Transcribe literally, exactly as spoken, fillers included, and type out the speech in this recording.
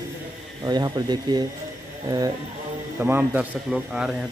और यहाँ पर देखिए तमाम दर्शक लोग आ रहे हैं।